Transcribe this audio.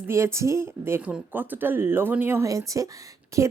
দিয়েছি। দেখুন কতটা লোভনীয় হয়েছে। খেতে।